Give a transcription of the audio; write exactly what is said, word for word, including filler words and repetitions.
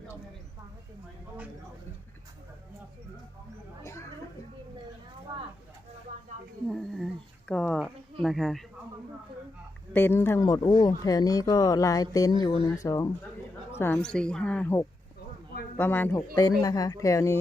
อ่าก็นะคะ เต็นท์ทั้งหมดอู้แถวนี้ก็หลายเต็นท์อยู่หนึ่งสอง สามสี่ห้าหก ประมาณหกเต็นท์นะคะ แถวนี้